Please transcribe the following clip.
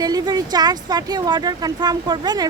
Delivery charge পাঠিয়ে order confirm করবেন।